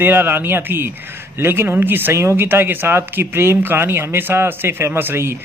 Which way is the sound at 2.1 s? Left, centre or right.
Right.